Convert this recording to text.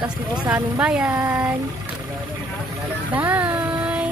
Dito sa aming bayan. Bye!